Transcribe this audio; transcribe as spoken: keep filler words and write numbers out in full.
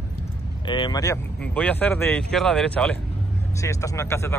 Eh, María, voy a hacer de izquierda a derecha, ¿vale? Sí, esta es una caseta.